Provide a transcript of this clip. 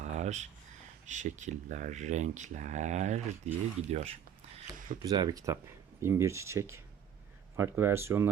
Şekiller, renkler diye gidiyor. Çok güzel bir kitap. Binbir Çiçek. Farklı versiyonlar.